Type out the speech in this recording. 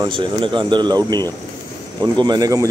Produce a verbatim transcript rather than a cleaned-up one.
से। इन्होंने कहा अंदर अलाउड नहीं है। उनको मैंने कहा मुझे।